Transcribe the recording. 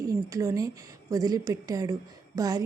ఇంట్లోనే వదిలిపెట్టాడు. భార్య.